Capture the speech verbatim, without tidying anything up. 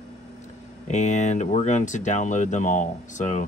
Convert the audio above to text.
And we're going to download them all. So.